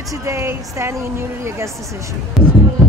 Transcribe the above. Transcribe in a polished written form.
Today, standing in unity against this issue.